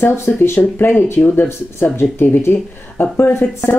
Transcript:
Self-sufficient plenitude of subjectivity, a perfect